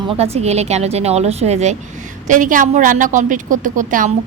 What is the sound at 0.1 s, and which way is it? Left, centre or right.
A woman's voice, right.